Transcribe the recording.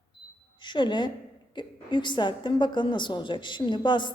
Şöyle yükselttim. Bakalım nasıl olacak. Şimdi bastım.